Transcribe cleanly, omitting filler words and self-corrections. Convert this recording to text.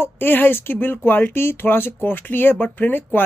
ये है इसकी बिल्ड क्वालिटी, थोड़ा सा कॉस्टली है बट फ्रेंड।